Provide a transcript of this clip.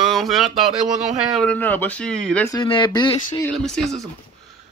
What I'm saying? I thought they weren't gonna have it enough, but shit, that's in that bitch. Shit, let me see some.